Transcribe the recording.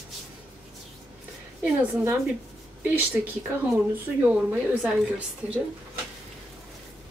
En azından bir 5 dakika hamurunuzu yoğurmaya özen gösterin.